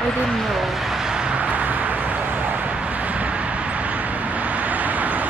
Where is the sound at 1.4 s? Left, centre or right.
Right.